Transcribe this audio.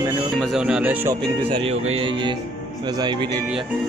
मैंने मज़ा होने वाला है, शॉपिंग भी सारी हो गई है, ये रज़ाई भी ले लिया।